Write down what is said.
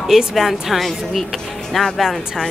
It's Valentine's week, not Valentine's.